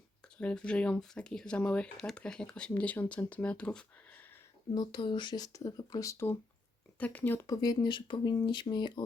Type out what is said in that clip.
które żyją w takich za małych klatkach jak 80 cm, no to już jest po prostu tak nieodpowiednie, że powinniśmy je.